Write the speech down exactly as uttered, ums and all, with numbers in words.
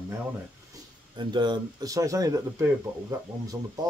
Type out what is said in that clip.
Now, isn't it? And um, so it's only that the beer bottle, that one was on the bar.